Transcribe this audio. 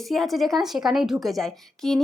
আছে যেখানে সেখানেই ঢুকে যায়। কিনি।